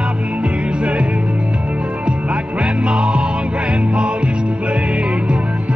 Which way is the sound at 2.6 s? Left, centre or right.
Centre.